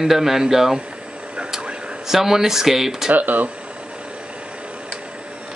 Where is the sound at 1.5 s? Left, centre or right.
Right.